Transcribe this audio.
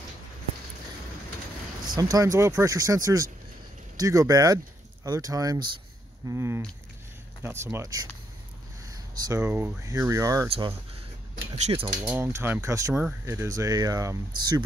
Sometimes oil pressure sensors do go bad. Other times, not so much. So here we are. It's a long time customer. It is a Subaru.